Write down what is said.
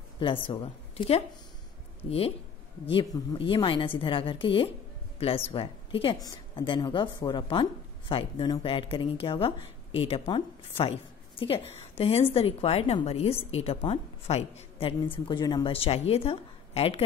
Plus होगा, ठीक है। ये माइनस इधर आकर के ये प्लस हुआ है, ठीक है। Then होगा 4/5, दोनों को ऐड करेंगे क्या होगा 8/5, ठीक है। तो hence the required number is 8/5। That means हमको जो नंबर चाहिए था ऐड।